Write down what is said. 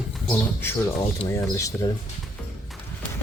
Onu şöyle altına yerleştirelim.